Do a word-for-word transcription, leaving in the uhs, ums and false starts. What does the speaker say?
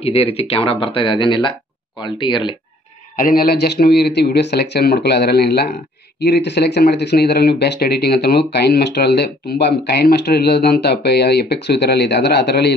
ಇದೇ ರೀತಿ ಕ್ಯಾಮ್ರಾ ಬರ್ತಾಯಿದೆ, ಅದೇನಿಲ್ಲ, ಕ್ವಾಲಿಟಿ ಇರಲಿ, ಅದೇನೆಲ್ಲ. ಜಸ್ಟ್ ನೀವು ಈ ರೀತಿ ವೀಡಿಯೋ ಸೆಲೆಕ್ಷನ್ ಮಾಡ್ಕೊಳ್ಳಿ, ಅದರಲ್ಲೇನಿಲ್ಲ. ಈ ರೀತಿ ಸೆಲೆಕ್ಷನ್ ಮಾಡಿದ ತಕ್ಷಣ ಇದರಲ್ಲಿ ನೀವು ಬೆಸ್ಟ್ ಎಡಿಟಿಂಗ್ ಅಂತ ಕೈನ್ ಮಾಸ್ಟರ್ ಅಲ್ಲದೆ ತುಂಬ ಕೈನ್ ಮಾಸ್ಟರ್ ಇಲ್ಲದಂಥ ಎಫೆಕ್ಟ್ಸು ಇದರಲ್ಲಿ ಇದೆ. ಆದರೆ ಅದರಲ್ಲಿ.